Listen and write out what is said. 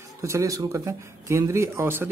तो चलिए शुरू करते हैं। केंद्रीय औषधि।